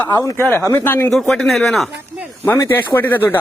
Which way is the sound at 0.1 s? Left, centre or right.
Left.